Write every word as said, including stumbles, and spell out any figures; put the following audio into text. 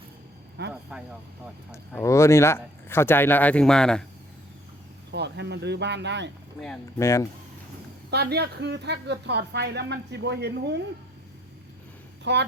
ถอดไฟออกถอดถอดไฟ เออนี่ละเข้าใจแล้วไอ้ถึงมานะ ถอดให้มันรื้อบ้านได้ แม่น แมน ตอนเนี้ยคือถ้าเกิดถอดไฟแล้วมันสิบเห็นหุงถอด